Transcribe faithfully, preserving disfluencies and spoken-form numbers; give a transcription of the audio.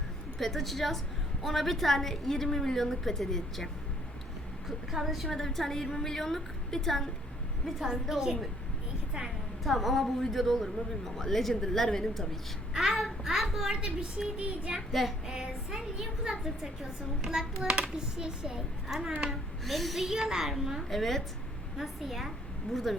Pet açacağız. Ona bir tane yirmi milyonluk pet hediye edeceğim. K- Kardeşime de bir tane yirmi milyonluk, bir tane bir tane de İki, on iki tane. Tamam ama bu videoda olur mu bilmiyorum ama Legendary'ler benim tabii ki. Abi, abi bu arada bir şey diyeceğim. De. Ee, sen niye kulaklık takıyorsun? Kulaklığın bir şey şey. Ana, beni duyuyorlar mı? Evet. Nasıl ya? Burada.